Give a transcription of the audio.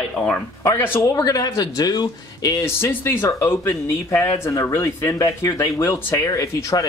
arm. Alright guys, so what we're going to have to do is, since these are open knee pads and they're really thin back here, they will tear if you try